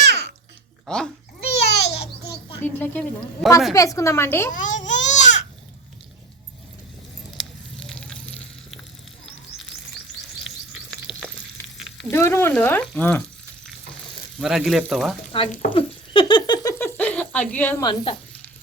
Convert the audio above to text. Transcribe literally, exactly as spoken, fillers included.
ఆ? దీంట్లోకే వినా పసుపు వేసుకుందామండి. దూరం ఉండు. ఆ. మరి అగ్గి లేపుతావా? అగ్గి అగ్గి కాదు, మంట.